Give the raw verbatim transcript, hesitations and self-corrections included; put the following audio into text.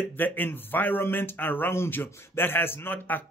The environment around you that has not